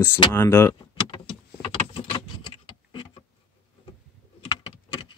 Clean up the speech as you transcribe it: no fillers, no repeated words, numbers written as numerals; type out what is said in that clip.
It's lined up.